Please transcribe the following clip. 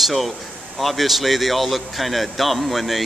So obviously they all look kind of dumb when they